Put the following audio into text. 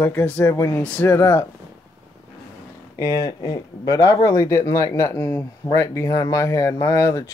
Like I said, when you sit up, but I really didn't like nothing right behind my head. My other